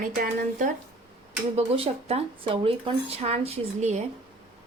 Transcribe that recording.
आणि त्यानंतर तुम्ही बघू शकता चवळी पण छान शिजली आहे.